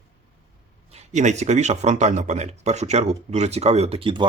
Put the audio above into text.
І найцікавіша фронтальна панель. В першу чергу дуже цікаві такі два.